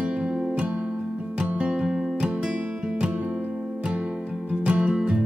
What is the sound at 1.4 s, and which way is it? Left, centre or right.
Music, right.